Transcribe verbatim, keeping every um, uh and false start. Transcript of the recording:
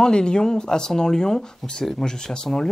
Les lions, ascendant lion, donc c'est, moi je suis ascendant lion,